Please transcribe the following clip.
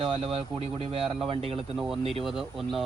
കൂടി കൂടി വേറെയുള്ള വണ്ടികൾ എത്തുന്നു. 1.20, 1.